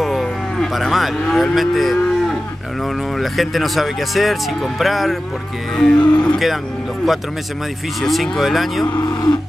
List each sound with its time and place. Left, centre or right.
0.0 s moo: centre
2.8 s speech: centre
5.8 s cattle: centre
8.0 s speech: centre
8.9 s speech: left